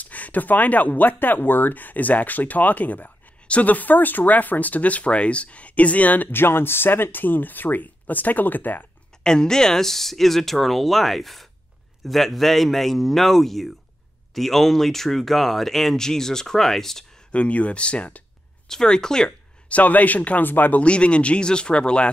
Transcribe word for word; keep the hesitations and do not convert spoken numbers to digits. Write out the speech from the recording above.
to find out what that word is actually talking about. So the first reference to this phrase is in John seventeen three. Let's take a look at that. And this is eternal life, that they may know you, the only true God, and Jesus Christ, whom you have sent. It's very clear. Salvation comes by believing in Jesus for everlasting